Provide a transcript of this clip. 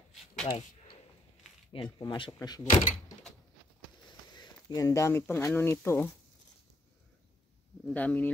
Bye. Yan, pumasok na si Boy. Yan, dami pang ano nito, oh. Ang dami nila.